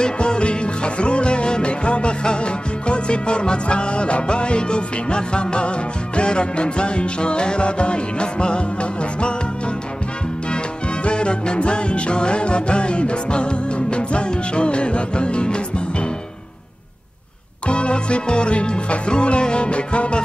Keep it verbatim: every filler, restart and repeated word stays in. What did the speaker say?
הציפורים חזרו לעמק הבכא, כל ציפור מצאה לה בית ופינה חמה, ורק מ"ז שואל עדיין אז מה, אז מה? ורק מ"ז שואל עדיין אז מה, מ"ז שואל עדיין אז מה? כל הציפורים חזרו לעמק הבכא.